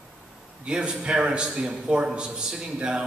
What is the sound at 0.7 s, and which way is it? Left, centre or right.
A man's voice, centre.